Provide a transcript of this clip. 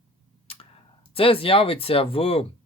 Це з'явиться в.